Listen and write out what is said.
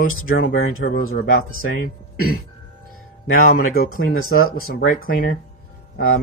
Most journal bearing turbos are about the same. Now I'm going to go clean this up with some brake cleaner.